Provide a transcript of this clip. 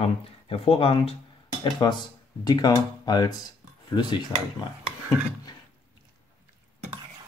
Hervorragend, etwas dicker als flüssig, sage ich mal.